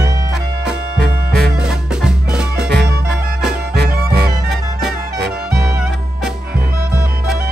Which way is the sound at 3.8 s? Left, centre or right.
Right.